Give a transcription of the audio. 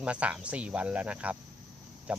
มา 3-4 วันแล้วนะครับ จะ